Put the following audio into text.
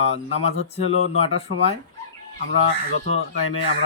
নামাজ হচ্ছে হলো 9টার সময়। আমরা যত টাইমে আমরা।